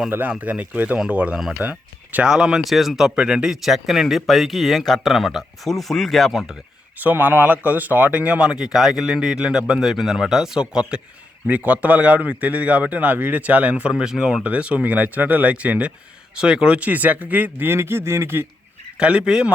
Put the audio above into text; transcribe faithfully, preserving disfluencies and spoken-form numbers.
ఉండాలి, అంతకన్నా ఎక్కువైతే ఉండకూడదు అనమాట. చాలామంది చేసిన తప్పు ఏంటంటే ఈ చెక్క నుండి పైకి ఏం కట్టరనమాట, full full gap ఉంటుంది. సో మనం అలా కాదు, స్టార్టింగే మనకి కాయకిల్లిండి ఇట్లాంటి ఇబ్బంది అయిపోయింది అనమాట. సో కొత్త మీ కొత్త వాళ్ళు కాబట్టి మీకు తెలియదు కాబట్టి నా వీడియో చాలా ఇన్ఫర్మేషన్గా ఉంటుంది. సో మీకు నచ్చినట్టే లైక్ చేయండి. సో ఇక్కడ వచ్చి ఈ చెక్కకి దీనికి దీనికి కలిపి.